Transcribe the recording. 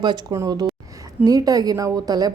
ಬಾಚ್ಕೊಳೋದು, ನೀಟಾಗಿ ನಾವು ತಲೆ.